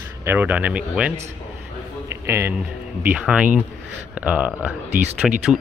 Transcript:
Aerodynamic vents, and behind these 22